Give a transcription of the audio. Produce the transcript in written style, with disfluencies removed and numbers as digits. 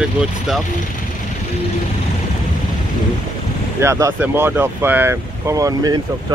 Good stuff. Yeah, that's a mode of common means of